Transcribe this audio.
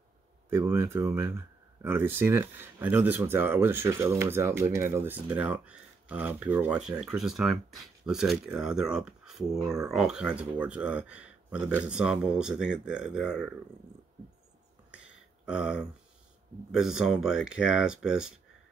Fabelman. I don't know if you've seen it. I know this one's out. I wasn't sure if the other one was out. Living. I know this has been out. People are watching it at Christmas time. Looks like they're up for all kinds of awards. One of the best ensembles. I think they're best ensemble by a cast, best.